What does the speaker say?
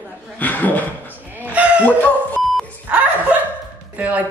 What the f? They're like